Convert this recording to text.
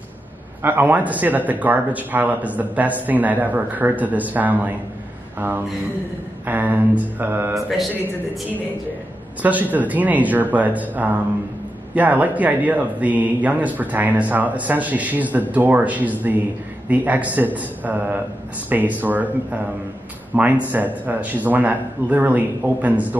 I wanted to say that the garbage pileup is the best thing that ever occurred to this family. And especially to the teenager. Especially to the teenager, but yeah, I like the idea of the youngest protagonist, how essentially she's the door, she's the exit space or mindset. She's the one that literally opens doors.